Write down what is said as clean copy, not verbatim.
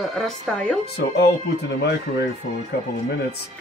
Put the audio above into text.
Растаял. So I'll put in a microwave for a couple of minutes.